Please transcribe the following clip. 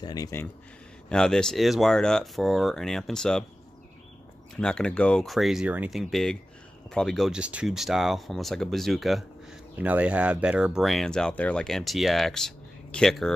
To anything. Now this is wired up for an amp and sub. I'm not going to go crazy or anything big. I'll probably go just tube style, almost like a bazooka. But now they have better brands out there like MTX, Kicker.